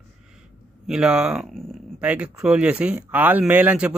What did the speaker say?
ఇలా పైకి స్క్రోల్ చేసి ఆల్ మెయిల్ అని చెప్పి.